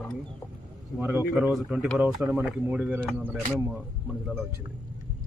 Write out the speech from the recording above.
సుమారుగా ఒక్కరోజు 24 అవర్స్లోనే మనకి 3800 mm మన జిల్లాలో వచ్చింది.